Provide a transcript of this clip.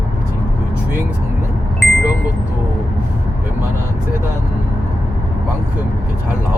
뭐지? 그 주행 성능 이런 것도 웬만한 세단만큼 이렇게 잘.